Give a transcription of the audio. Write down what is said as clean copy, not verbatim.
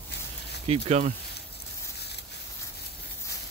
Keep coming.